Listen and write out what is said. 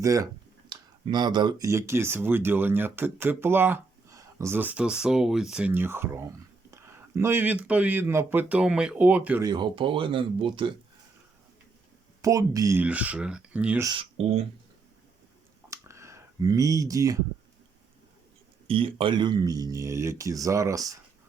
Де треба якесь виділення тепла, застосовується ніхром. Ну і відповідно питомий опір його повинен бути побільше, ніж у міді і алюмінія, які зараз.